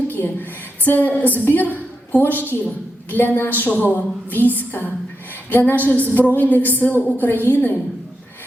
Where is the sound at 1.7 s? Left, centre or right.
Left.